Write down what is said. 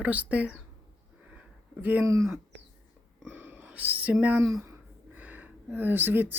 Росте він з сім'ян, звідси.